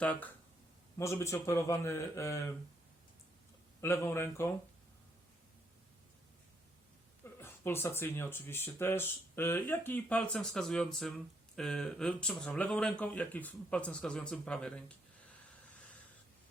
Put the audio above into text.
Tak, może być operowany lewą ręką, pulsacyjnie oczywiście też, jak i palcem wskazującym, przepraszam, lewą ręką, jak i palcem wskazującym prawej ręki.